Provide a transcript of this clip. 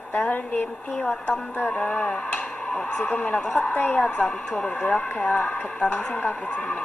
때 흘린 피와 땀들을 지금이라도 헛되이 하지 않도록 노력해야겠다는 생각이 듭니다.